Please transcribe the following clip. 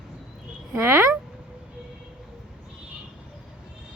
হ্যাঁ?